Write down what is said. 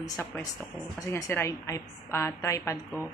Sa pwesto ko. Kasi nga sira yung tripod ko.